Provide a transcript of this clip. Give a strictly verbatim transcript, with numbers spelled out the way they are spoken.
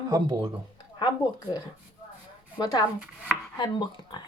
Hamburger. แฮมเบอร์เกอร์มาทำแฮมเบอร์เกอร์